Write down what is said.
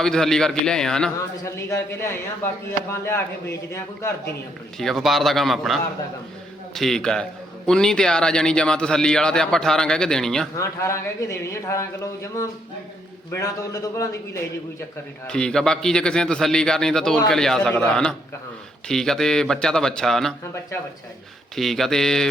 وی تسلی کر کے لیائے آ، ہنا؟ ہاں، تسلی کر کے لیائے آ۔ باقی آپاں لیا کے ویچدے آ، کوئی گھر دی نہیں اپنی۔ ٹھیک آ، وپار دا کم اپنا۔ وپار دا کم۔ ٹھیک ہے، 19 تیار آ جانی جما تسلی والا، تے آپاں 18 کہہ کے دینی آ۔ ہاں، 18 کہہ کے دینی آ۔ 18 کلو جما بناں تولے توں بھلاں دی کوئی لے جے، کوئی چکر نہیں 18۔ ٹھیک آ، باقی جے کسے نے تسلی کرنی تاں تول کے لجا سکدا، ہنا؟ ہاں۔ ٹھیک آ، تے بچہ تاں بچہ ہنا؟ ہاں، بچہ بچہ جی۔ ٹھیک آ، تے۔